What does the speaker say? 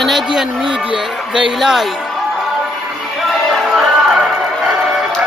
Canadian media, they lie.